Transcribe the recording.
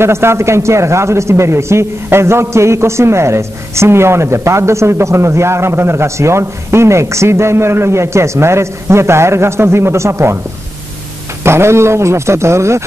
Εγκαταστάθηκαν και εργάζονται στην περιοχή εδώ και 20 μέρες. Σημειώνεται πάντως ότι το χρονοδιάγραμμα των εργασιών είναι 60 ημερολογιακές μέρες για τα έργα στον Δήμο των Σαπών. Παράλληλα όμως με αυτά τα έργα,